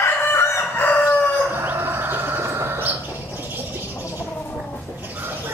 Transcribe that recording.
(no speech)